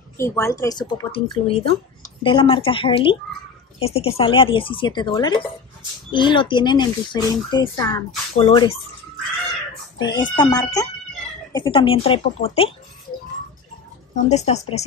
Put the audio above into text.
Igual trae su popote incluido de la marca Hurley. Este que sale a $17 y lo tienen en diferentes colores de esta marca. Este también trae popote. ¿Dónde estás, precioso?